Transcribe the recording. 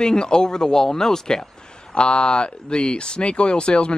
Over the wall nose cap. The snake oil salesman